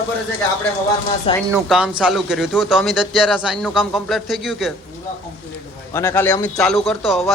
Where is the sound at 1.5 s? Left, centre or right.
Centre.